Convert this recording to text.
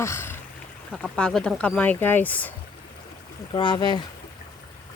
Kakapagod ang kamay, guys. Grabe.